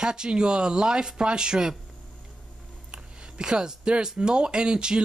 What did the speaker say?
Catching your live brine shrimp, because there is no energy